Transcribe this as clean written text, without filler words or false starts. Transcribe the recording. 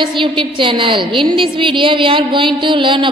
YouTube channel. In this video we are going to learn.